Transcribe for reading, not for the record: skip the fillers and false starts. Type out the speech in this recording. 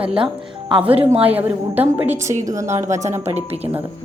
അവരുമായി അവർ ഉടമ്പടി ചെയ്തു എന്നാണ് വചനം പഠിപ്പിക്കുന്നത്.